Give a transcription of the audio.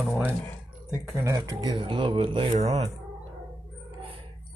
I think we're gonna have to get it a little bit later on.